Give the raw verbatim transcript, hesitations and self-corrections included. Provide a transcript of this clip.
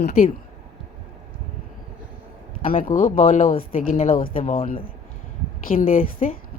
తిను. ఆమెకు బౌల్లో వస్తే, గిన్నెలో వస్తే బాగుండదు, కింద వేస్తే.